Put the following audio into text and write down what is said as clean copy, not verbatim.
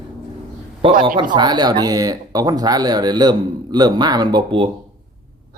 พอออกพรรษาแล้วนี่ ออกพรรษาแล้วเนี่ยเริ่มมามันบ่ปู่